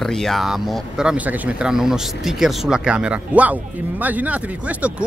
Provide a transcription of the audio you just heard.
Apriamo, però mi sa che ci metteranno uno sticker sulla camera. Wow, immaginatevi questo con